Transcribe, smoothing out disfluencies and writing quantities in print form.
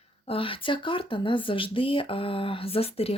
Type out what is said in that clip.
Ця карта нас завжди застерігає.